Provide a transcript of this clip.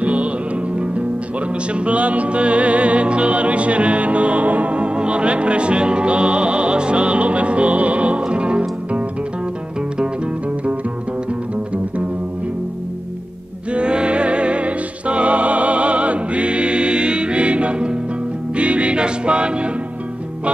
Por tu semblante claro y sereno, lo representas a lo mejor. De esta divina, divina España.